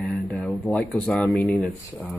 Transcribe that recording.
And the light goes on, meaning it's